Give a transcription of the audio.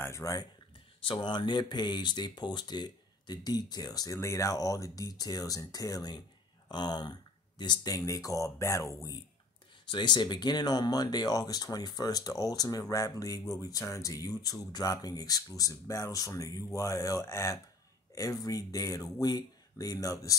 Right? So on their page, they posted the details. They laid out all the details entailing this thing they call Battle Week. So they say beginning on Monday, August 21st, the Ultimate Rap League will return to YouTube, dropping exclusive battles from the URL app every day of the week, leading up to